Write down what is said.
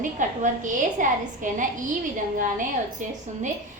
Cut work ఏ శారీస్కైనా ఈ విధంగానే వచ్చేస్తుంది.